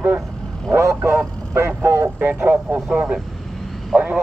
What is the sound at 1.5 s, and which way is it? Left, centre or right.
Speech, right.